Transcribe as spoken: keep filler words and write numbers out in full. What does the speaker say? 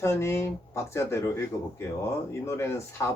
천천히 박자대로 읽어볼게요. 이 노래는 사.